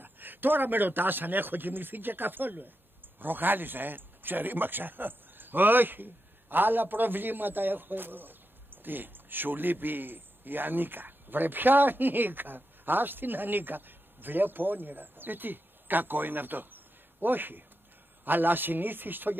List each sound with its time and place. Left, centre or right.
0.0 s a man's voice: right